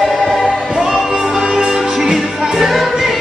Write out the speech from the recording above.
All of my life, Jesus, I.